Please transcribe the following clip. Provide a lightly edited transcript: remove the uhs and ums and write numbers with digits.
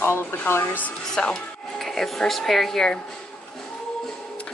All of the colors. So, okay, first pair here.